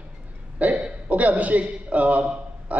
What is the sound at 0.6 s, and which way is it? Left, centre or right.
Cough, right.